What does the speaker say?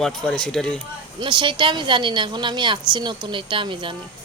বাটপারি সিটারি? না, সেটা আমি জানি না, এখন আমি আসছি নতুন, এটা আমি জানি।